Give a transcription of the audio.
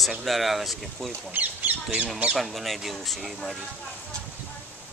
સરદાર આવે છે કે કોઈ પણ, તો એમને મકાન બનાવી દેવું છે એ મારી.